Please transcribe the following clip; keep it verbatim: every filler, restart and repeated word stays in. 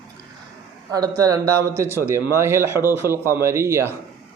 അടുത്ത രണ്ടാമത്തെ ചോദ്യം, മാഹിയൽ ഹുറൂഫുൽ ഖമരിയ.